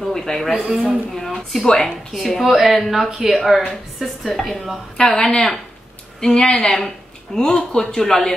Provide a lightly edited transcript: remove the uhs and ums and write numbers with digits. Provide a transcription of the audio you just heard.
With like rice or something, you know. Sibo and K. Sibo and Naki are sister-in-law. ကနဲ့တင်ညနေမူကိုချူလာလေ။